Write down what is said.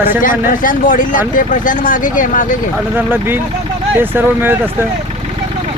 Prashant, Prashant, body लागते. प्रशांत, मागे घे, मागे घे. अनुदानाला बिल हे सर्व मिळत असतं.